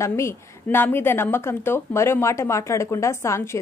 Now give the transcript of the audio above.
నమ్మి నా మీద నమ్మకంతో మరో మాట మాట్లాడకుండా సాంగ్.